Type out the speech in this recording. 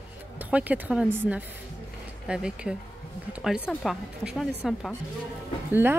3,99 avec elle est sympa, franchement elle est sympa. Là,